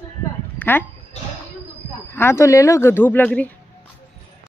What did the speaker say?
हैं? हाँ तो ले लो, धूप लग रही।